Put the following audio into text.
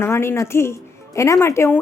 વણવાની નથી, એના માટે હું.